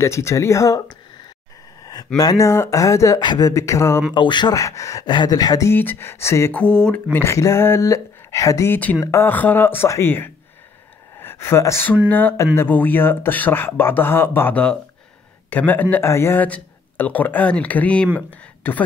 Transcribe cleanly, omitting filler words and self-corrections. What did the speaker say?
التي تليها. معنى هذا أحباب الكرام أو شرح هذا الحديث سيكون من خلال حديث آخر صحيح، فالسنة النبوية تشرح بعضها بعضا، كما أن آيات القرآن الكريم.